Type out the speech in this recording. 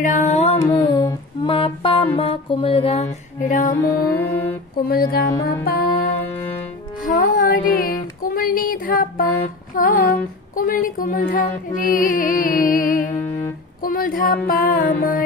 রাম মা পা মা কোমল গা রাম কোমল গা মা পা হরে কোমল নি ধা পা হ কোমল নি কোমল ধা রে কোমল ধা পা মা।